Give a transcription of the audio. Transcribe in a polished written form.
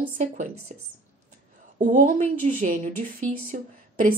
Consequências. O homem de gênio difícil